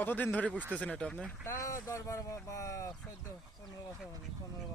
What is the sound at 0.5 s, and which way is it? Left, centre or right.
Speech, right.